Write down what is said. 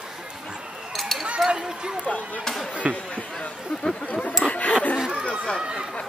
Звезда Ютуба.